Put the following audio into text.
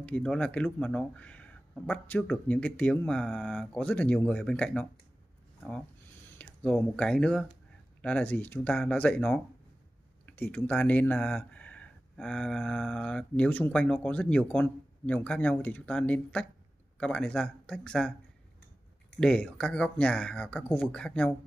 Thì đó là cái lúc mà nó bắt chước được những cái tiếng mà có rất là nhiều người ở bên cạnh nó. Đó. Rồi một cái nữa đó là gì? Chúng ta đã dạy nó thì chúng ta nên là nếu xung quanh nó có rất nhiều con nhồng khác nhau thì chúng ta nên tách các bạn ấy ra, tách ra để ở các góc nhà, ở các khu vực khác nhau.